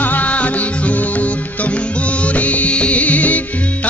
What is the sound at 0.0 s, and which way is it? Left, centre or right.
Music, left.